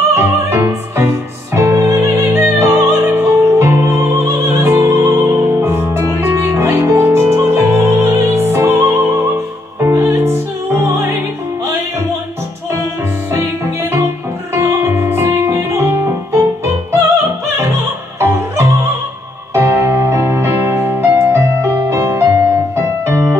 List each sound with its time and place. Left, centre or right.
0.1 s music: right
13.4 s music: right
18.2 s music: right